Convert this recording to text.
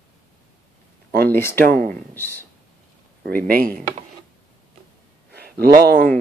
Only stones remain. Long